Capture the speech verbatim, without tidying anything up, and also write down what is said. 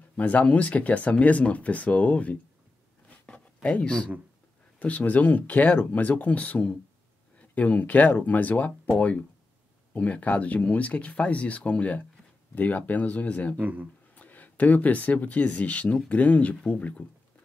Mas a música que essa mesma pessoa ouve é isso. Uhum. Então, mas eu não quero, mas eu consumo. Eu não quero, mas eu apoio o mercado de música que faz isso com a mulher. Dei apenas um exemplo. Uhum. Então eu percebo que existe no grande público.